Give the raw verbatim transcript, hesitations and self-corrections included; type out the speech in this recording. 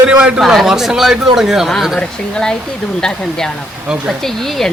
പാരമ്പര്യമായിട്ടുള്ള വർഷങ്ങളായിട്ട് തുടങ്ങിയതാണ്. ആ, വർഷങ്ങളായിട്ട് ഇത് ഉണ്ടാക്കുന്നതാണ്. പക്ഷെ ഈ.